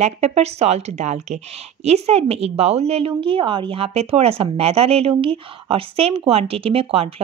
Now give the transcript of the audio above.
Black pepper salt डाल के। इस साइड में एक बाउल ले लूँगी और यहाँ पे थोड़ा सा मैदा ले लूँगी और सेम क्वांटिटी में कॉर्नफ्लोर।